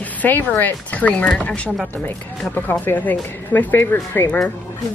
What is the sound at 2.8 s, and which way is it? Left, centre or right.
Speech, left.